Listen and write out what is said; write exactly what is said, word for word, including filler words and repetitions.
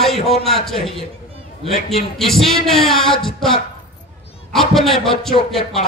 होना चाहिए, लेकिन किसी ने आज तक अपने बच्चों के पढ़ाई।